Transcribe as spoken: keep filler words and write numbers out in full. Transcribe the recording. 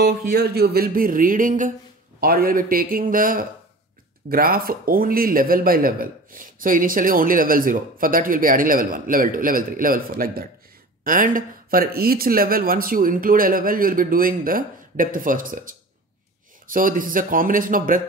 So here you will be reading or you will be taking the graph only level by level. So initially only level zero. For that you will be adding level one, level two, level three, level four, like that. And for each level, once you include a level, you will be doing the depth first search. So this is a combination of breadth.